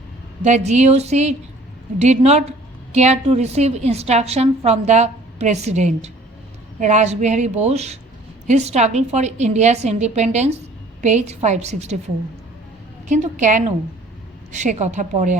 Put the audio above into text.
The GOC did not care to receive instruction from the President. Rashbehari Bose, His Struggle for India's Independence, page 564. কিন্তু কেন, সে কথা পরে।